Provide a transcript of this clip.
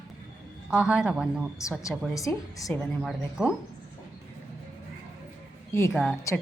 ಆಹಾರವನ್ನು ಸ್ವಚ್ಛಗೊಳಿಸಿ ಸೇವನೆ ಮಾಡಬೇಕು. ಈಗ.